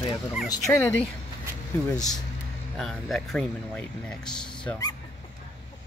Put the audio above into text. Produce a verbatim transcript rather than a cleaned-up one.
We have little Miss Trinity, who is um, that cream and white mix. So.